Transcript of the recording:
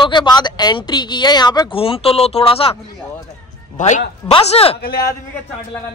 के बाद एंट्री की है यहाँ पे, घूम तो लो थोड़ा सा भाई, बस। अगले आदमी का चाट लगा।